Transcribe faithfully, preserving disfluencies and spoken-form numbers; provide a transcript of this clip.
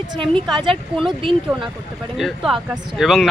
এমনি কাজ আর কোনো দিন কেউ না করতে পারে, মুক্ত আকাশ চাই। এবং।